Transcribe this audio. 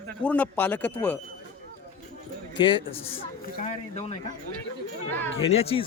पूर्ण पालकत्व ते घेण्याची.